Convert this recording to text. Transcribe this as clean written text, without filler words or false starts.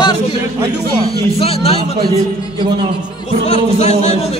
Кількість нападів, і воно продовжувалось.